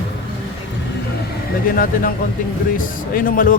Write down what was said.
Lagyan natin ng konting grease. Ayun, maluwag.